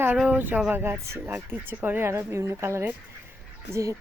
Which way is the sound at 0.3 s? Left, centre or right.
Right.